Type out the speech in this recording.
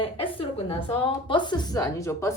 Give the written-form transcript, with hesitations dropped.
S로 끝나서 buses 아니죠.